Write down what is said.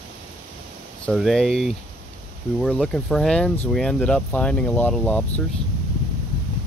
So today we were looking for hens. We ended up finding a lot of lobsters.